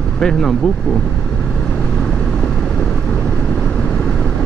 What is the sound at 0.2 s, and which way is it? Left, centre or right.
Speech, centre.